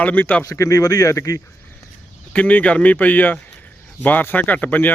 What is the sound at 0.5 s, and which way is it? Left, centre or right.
Speech, left.